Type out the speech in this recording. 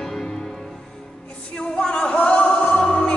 If you wanna hold me.